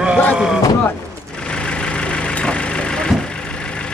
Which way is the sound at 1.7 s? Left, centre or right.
Centre.